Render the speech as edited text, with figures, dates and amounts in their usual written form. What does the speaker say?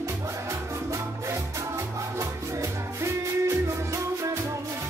Y los hombres son.